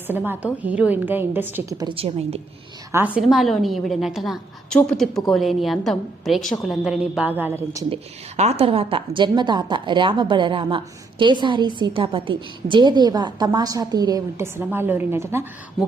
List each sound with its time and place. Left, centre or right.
0.1 s a woman's voice: centre
1.9 s a woman's voice: right
3.2 s a woman's voice: centre
8.4 s a woman's voice: right; by 15.4 s centre